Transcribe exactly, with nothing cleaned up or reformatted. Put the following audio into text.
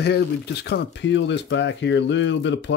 Ahead, we just kind of peel this back here, a little bit of